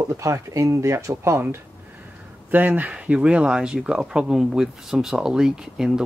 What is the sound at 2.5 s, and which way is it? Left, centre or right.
Speech, centre.